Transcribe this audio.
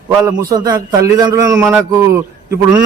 వాళ్ళ ముసలి తల్లిదండ్రులను మనకు ఇప్పుడున్న.